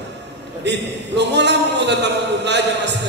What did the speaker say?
Odito, longola mongowutata mongudula'a jamaah sekalian?